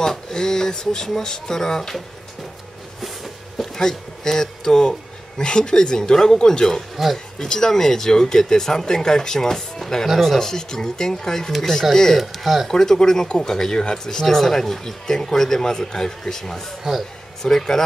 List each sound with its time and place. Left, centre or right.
0.0 s speech: centre
3.8 s speech: centre
7.0 s speech: centre
7.3 s speech: left
10.0 s speech: centre
10.4 s speech: centre
12.2 s speech: centre
12.6 s speech: centre
14.3 s speech: centre